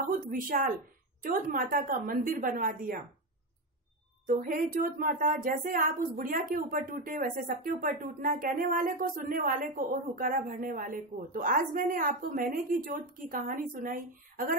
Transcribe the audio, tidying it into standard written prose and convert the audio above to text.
बहुत विशाल चौथ माता का मंदिर बनवा दिया। तो हे चौथ माता, जैसे आप उस बुढ़िया के ऊपर टूटे वैसे सबके ऊपर टूटना, कहने वाले को, सुनने वाले को और हुकारा भरने वाले को। तो आज मैंने आपको महीने की चौथ की कहानी सुनाई। अगर